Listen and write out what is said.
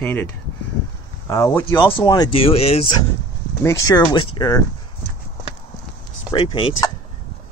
Painted. What you also want to do is make sure with your spray paint.